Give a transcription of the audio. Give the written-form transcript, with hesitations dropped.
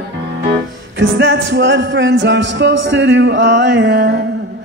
'Cause that's what friends are supposed to do, oh yeah.